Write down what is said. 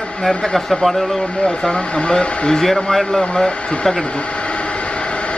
നേരത്തെ കഷ്ടപ്പാടുകൾ കൊണ്ട് അവസാനം നമ്മൾ രുചികരമായിട്ടുള്ള നമ്മളെ ചുട്ടൊക്കെ എടുത്തു.